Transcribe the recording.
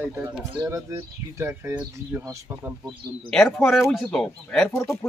এটা করছে, এরা যে পিটা খাইয়া জিবি হাসপাতাল পর্যন্ত। এরপরে হইছে তো, এরপরে তো।